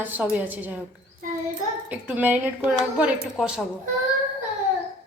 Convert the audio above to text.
সবই আছে। যাই হোক, একটু ম্যারিনেট করে রাখবো আর একটু কষাবো।